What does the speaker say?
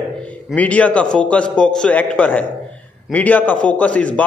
Media का focus POCSO act पर है। मीडिया का फोकस इस बात।